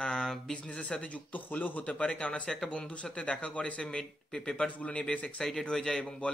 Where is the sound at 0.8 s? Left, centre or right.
Left.